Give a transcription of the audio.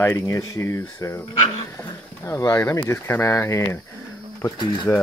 Lighting issues, so I was like, let me just come out here and put these